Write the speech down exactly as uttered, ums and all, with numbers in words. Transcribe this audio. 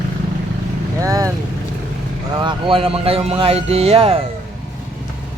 Yan. Para makakuha naman kayong mga idea.